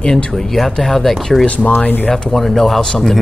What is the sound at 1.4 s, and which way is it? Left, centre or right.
Speech, left.